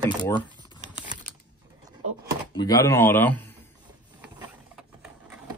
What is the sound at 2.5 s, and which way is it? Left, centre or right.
Speech, centre.